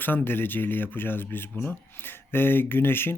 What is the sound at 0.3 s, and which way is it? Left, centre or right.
Speech, left.